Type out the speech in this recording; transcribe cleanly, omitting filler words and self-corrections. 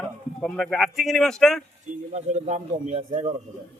কম রাখবে। আর চিংড়ি মাছটা? চিংড়ি মাছের দাম কমই আছে, 1100 টাকা।